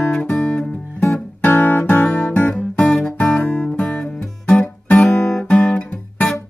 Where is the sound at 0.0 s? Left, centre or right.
Centre.